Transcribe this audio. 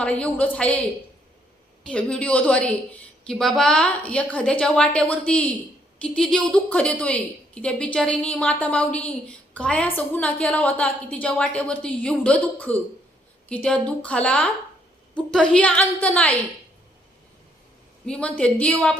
मला एवढंच आहे हे व्हिडिओद्वारे की बाबा एखाद्याच्या वाट्यावरती किती देव दुःख देतोय, की त्या बिचारीनी माता माऊली काय असं गुन्हा केला होता की तिच्या वाट्यावरती एवढं दुःख की त्या दुःखाला कुठंही अंत नाही. मी म्हणते देव.